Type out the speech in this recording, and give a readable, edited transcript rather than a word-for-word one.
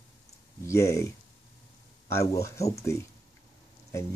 Yea, I will help thee, and